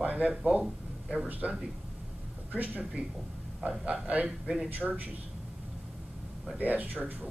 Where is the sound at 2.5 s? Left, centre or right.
Right.